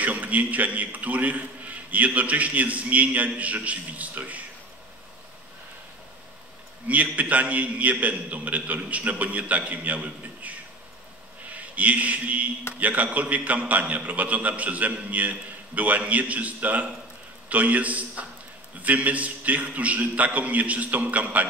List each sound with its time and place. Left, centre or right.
0.0 s a man's voice: right
6.9 s a man's voice: right